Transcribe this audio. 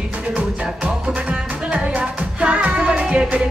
ที่จะรู้จักมองคุณมานานก็เลยอยากถ้าไม่ได้เกียร์ก็ยัง